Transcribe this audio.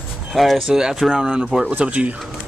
All right, so after round run report, what's up with you?